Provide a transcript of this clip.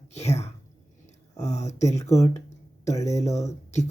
घ्या. तेलकट, तळलेलं, तिखट.